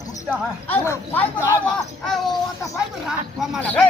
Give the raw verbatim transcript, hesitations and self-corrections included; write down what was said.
அந்த ஃபைபர்.